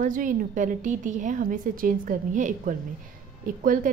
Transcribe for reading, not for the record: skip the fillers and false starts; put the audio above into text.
जो इनइक्वालिटी दी है हमें इसे चेंज करनी है इक्वल में। इक्वल।